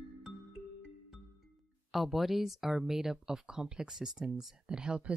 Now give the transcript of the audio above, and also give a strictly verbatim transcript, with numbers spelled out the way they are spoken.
Our bodies are made up of complex systems that help us.